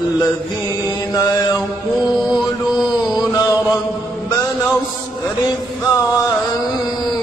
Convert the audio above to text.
الذين يقولون ربنا اصرف عنا.